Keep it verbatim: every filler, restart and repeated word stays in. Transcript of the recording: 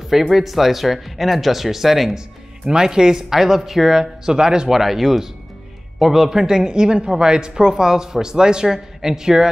Favorite slicer and adjust your settings. In my case, I love Cura, so that is what I use. Orbittal Printing even provides profiles for Slicer and Cura.